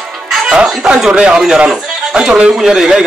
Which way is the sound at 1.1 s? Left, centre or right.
Centre.